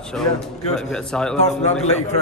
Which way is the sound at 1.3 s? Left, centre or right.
Left.